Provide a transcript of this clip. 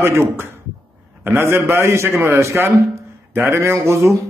بجوك. الناس دي بأي شكل من الاشكال دايرين ينقذوا.